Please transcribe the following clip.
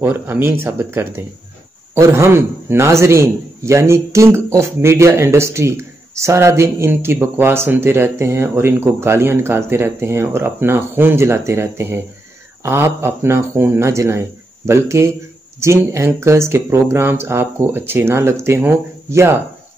और अमीन साबित कर दें। और हम नाजरीन यानी king of media industry सारा दिन इनकी बकवास सुनते रहते हैं और इनको गालियां निकालते रहते हैं और अपना खून जलाते रहते हैं। आप अपना खून ना जलाएं, बल्कि जिन एंकर्स के प्रोग्राम्स आपको अच्छे ना लगते हों या।